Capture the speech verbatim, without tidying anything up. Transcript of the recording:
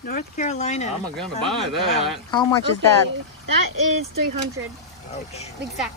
North Carolina. I'm gonna buy that. How much is that? That is three hundred. Ouch. Exactly.